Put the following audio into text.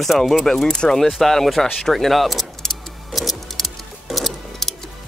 Just a little bit looser on this side. I'm gonna try to straighten it up.